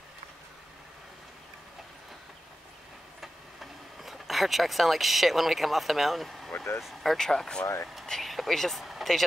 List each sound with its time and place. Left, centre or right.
4.0 s speech: centre
6.5 s vehicle: left
6.8 s speech: centre
7.6 s speech: left
8.1 s a sound: centre